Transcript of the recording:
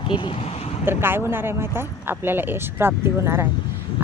केली तर काय होणार आहे माहीत आहे? आपल्याला यश प्राप्ती होणार आहे.